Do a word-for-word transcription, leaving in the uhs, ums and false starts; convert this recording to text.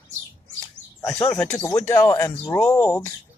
I thought if I took a wood dowel and rolled